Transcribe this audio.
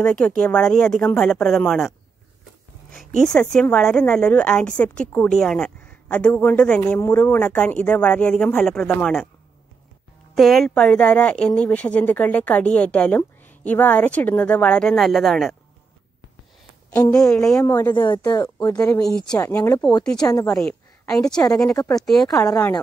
എന്നിവയ്ക്കൊക്കെ വളരെയധികം ഫലപ്രദമാണ്. ഈ സസ്യം വളരെ നല്ലൊരു ആൻറ്റിസെപ്റ്റിക് കൂടിയാണ്. അതുകൊണ്ട് തന്നെ മുറിവ് ഉണക്കാൻ ഇത് വളരെയധികം ഫലപ്രദമാണ്. തേൾ, പഴുതാര എന്നീ വിഷജന്തുക്കളുടെ കടിയേറ്റാലും ഇവ അരച്ചിടുന്നത് വളരെ നല്ലതാണ്. എൻ്റെ ഇളയ മോൻ്റെ ദേഹത്ത് ഒരുതരം ഈച്ച, ഞങ്ങൾ പോത്തീച്ച എന്ന് പറയും. അതിൻ്റെ ചിറകിനൊക്കെ പ്രത്യേക കളറാണ്.